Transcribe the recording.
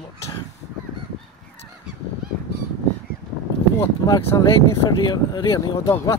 Bort. Våtmarksanläggning för rening av dagvatten.